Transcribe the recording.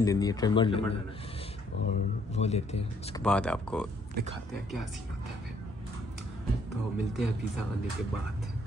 लेनी है, ट्रिमर लेना है और वो लेते हैं, उसके बाद आपको दिखाते हैं क्या सीन होता है फिर। तो मिलते हैं पिज़्ज़ा आने के बाद।